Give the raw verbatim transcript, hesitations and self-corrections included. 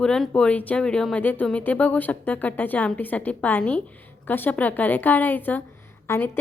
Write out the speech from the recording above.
पुरणपोळीच्या व्हिडिओमध्ये तुम्ही ते बघू शकता, कटाच्या आमटीसाठी पाणी कशा प्रकारे काढायचं. आणि.